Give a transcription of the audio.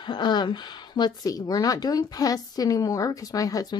Let's see. We're not doing pests anymore because my husband